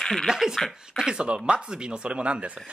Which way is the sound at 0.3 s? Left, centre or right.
Centre.